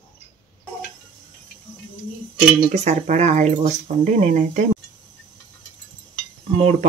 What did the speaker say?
దీనికి సరిపడా ఆయిల్ పోసుకోండి. నేనైతే 3.